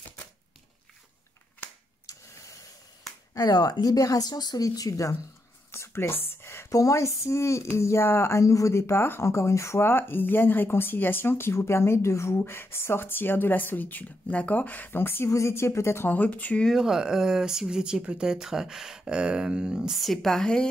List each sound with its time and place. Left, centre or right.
2.1 s a sound: left
3.3 s speech: left
5.7 s a sound: left
6.7 s speech: left
16.1 s speech: left
16.7 s speech: centre